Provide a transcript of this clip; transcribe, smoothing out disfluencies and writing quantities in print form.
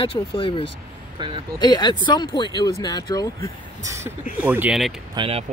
Natural flavors. Pineapple. Hey, at some point it was natural. Organic pineapple.